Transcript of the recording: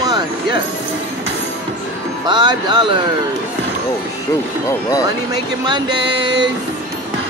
One, yes. $5. Oh, shoot. All right. Money Making Mondays.